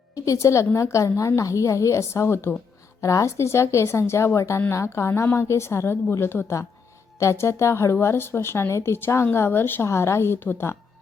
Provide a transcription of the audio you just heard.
मी तिचं लग्न करणार नाही आहे असा होतो. राज तिच्या केसांच्या बटांना कानामागे सारत बोलत होता. त्याच्या त्या हळुवार स्पर्शाने तिच्या अंगावर शहारा येत होता.